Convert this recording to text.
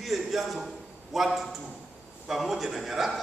Vyanzo watu tu pamoja na nyaraka.